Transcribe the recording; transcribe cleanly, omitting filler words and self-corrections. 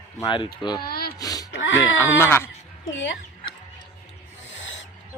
মারি তো। নে, এখন না খা।